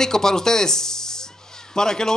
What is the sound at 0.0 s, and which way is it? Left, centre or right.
A man's voice, centre.